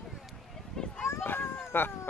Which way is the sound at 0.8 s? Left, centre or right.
Centre.